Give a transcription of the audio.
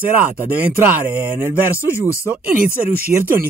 Serata deve entrare nel verso giusto, inizia a riuscirti ogni